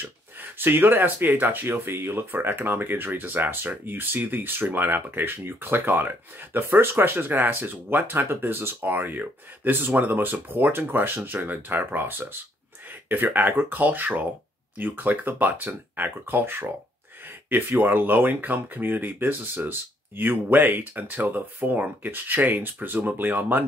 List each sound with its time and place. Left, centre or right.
0.0 s speech: right